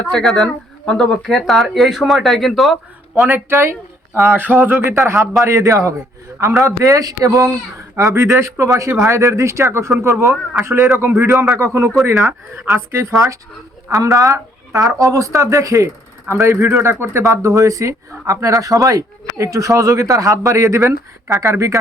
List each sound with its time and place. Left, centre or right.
0.1 s speech: centre
3.3 s speech: right
4.4 s speech: right
5.0 s speech: right
7.3 s speech: right
7.9 s speech: right
13.1 s speech: right
14.3 s speech: right